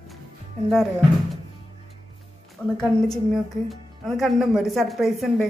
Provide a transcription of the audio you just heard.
എന്താ അറിയോ, ഒന്ന് കണ്ണ് ചിമ്മി നോക്ക്, ഒന്ന് കണ്ണുമ്പോ ഒരു സർപ്രൈസ് ഉണ്ട്.